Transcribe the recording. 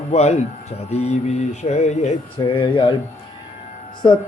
വൽചതി വിഷയച്ഛയാൽ.